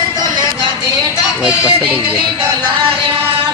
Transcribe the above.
White pastor.